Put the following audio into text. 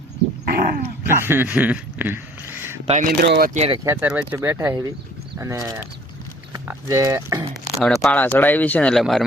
ભાઈ મિત્રો, અત્યારે ખેતર વચ્ચે બેઠા હેવી અને આજે આપણે પાળા ચડાવી છે ને, એટલે મારે.